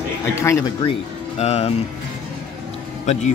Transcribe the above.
I kind of agree. But you